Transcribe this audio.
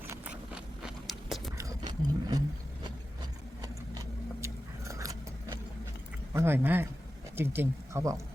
อร่อยมาก จริง ๆ เขาบอก